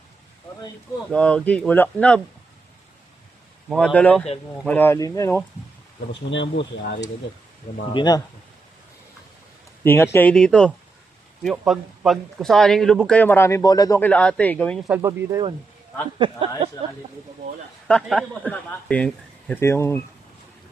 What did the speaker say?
Aray ko. Gagi, wala na. Mga dalaw. Malalim yan, oh. Labas mo na yung bus. Yari ka dyan. Hindi na. Ingat kayo dito. Yung, pag kung sakaling ilubog kayo, maraming bola doon kila ate. Gawin yung salbabida yun. Ha? Ayos, nakalibre pa bola. Ay, boss, wala ba? Ito yung.